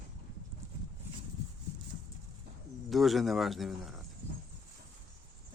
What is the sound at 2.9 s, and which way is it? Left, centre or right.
Speech, centre.